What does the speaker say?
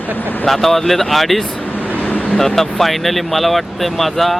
तर आता वाजलेत 2:30. तर आता फायनली मला वाटतंय माझा.